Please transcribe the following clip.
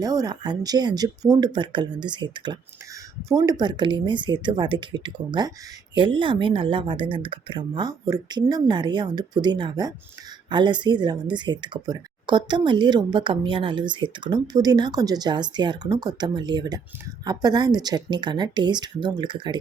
ஒரு 5 பூண்டு பற்கள் வந்து சேர்த்துக்கலாம். பூண்டு பற்களையுமே சேர்த்து வதக்கி விட்டுக்கோங்க. எல்லாமே நல்லா வதங்கினதுக்கப்புறமா ஒரு கிண்ணம் நிறையா வந்து புதினாவை அலசி இதில் வந்து சேர்த்துக்க போகிறேன். கொத்தமல்லி ரொம்ப கம்மியான அளவு சேர்த்துக்கணும். புதினா கொஞ்சம் ஜாஸ்தியாக இருக்கணும் கொத்தமல்லியை விட. அப்போ தான் இந்த சட்னிக்கான டேஸ்ட் வந்து உங்களுக்கு கிடைக்கும்.